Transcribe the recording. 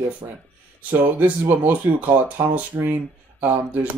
Different. So this is what most people call a tunnel screen. There's